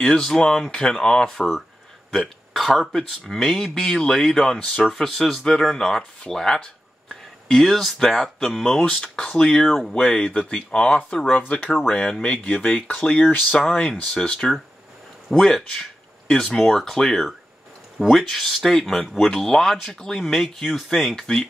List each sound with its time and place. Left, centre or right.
0.0 s speech: centre
2.0 s hiccup: centre
3.3 s speech: centre
4.6 s speech: left
4.9 s speech: centre
8.8 s speech: centre
11.9 s speech: centre
15.3 s speech: centre